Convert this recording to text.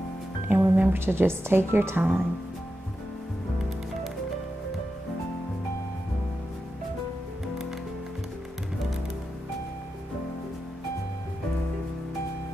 And remember to just take your time.